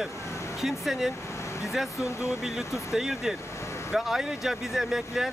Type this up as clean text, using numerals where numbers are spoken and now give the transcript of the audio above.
Kimsenin bize sunduğu bir lütuf değildir. Ve ayrıca biz emekliler.